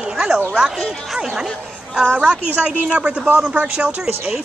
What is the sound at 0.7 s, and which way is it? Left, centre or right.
Speech, centre.